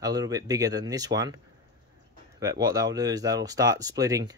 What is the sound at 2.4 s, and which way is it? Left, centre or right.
Speech, centre.